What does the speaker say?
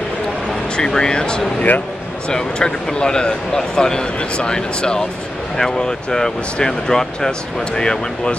Tree branch. Yeah. So we tried to put a lot of thought into the design itself. Now, will it withstand the drop test when the wind blows?